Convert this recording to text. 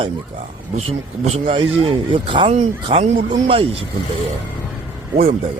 아닙니까? 무슨 강이지? 이거 강물 엉망이 싶은데요. 오염돼가.